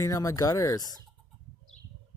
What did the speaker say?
Clean out my gutters.